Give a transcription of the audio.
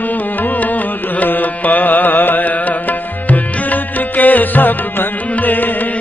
नूर पाया। कुदरत के सब बंदे।